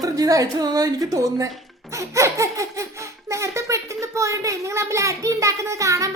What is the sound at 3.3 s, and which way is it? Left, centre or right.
A child's voice, right.